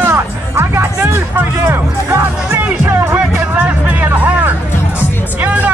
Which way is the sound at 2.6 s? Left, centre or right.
Right.